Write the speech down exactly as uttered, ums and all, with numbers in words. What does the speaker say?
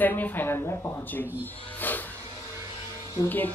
Semifinal में पहुंचेगी, क्योंकि एक।